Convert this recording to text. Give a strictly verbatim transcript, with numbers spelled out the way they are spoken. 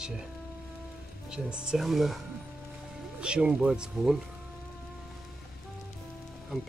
Ce, ce înseamnă și un băț bun. Am